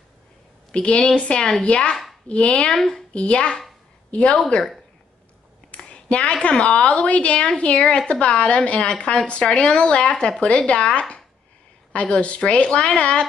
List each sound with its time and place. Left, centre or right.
0.7 s a woman's voice: left
2.7 s a woman's voice: centre
3.1 s speech: left
5.8 s a sound: left
6.5 s speech: left
7.8 s a woman's voice: centre
8.1 s a woman's voice: left